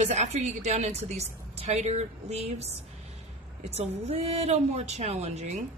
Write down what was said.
Because after you get down into these tighter leaves, it's a little more challenging.